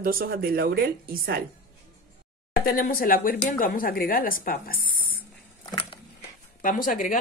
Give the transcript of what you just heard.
2 hojas de laurel y sal. Ya tenemos el agua hirviendo, vamos a agregar las papas. Vamos a agregar